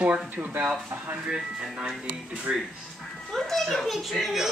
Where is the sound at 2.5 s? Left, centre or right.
Right.